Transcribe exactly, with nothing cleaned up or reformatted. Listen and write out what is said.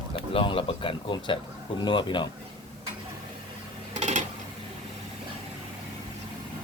รับรองรับประกันความแซ่บความนัวพี่น้อง